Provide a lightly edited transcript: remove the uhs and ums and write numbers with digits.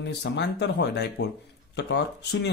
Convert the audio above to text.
સમાંતર હોય ડાયપોલ તો ટોર્ક શૂન્ય.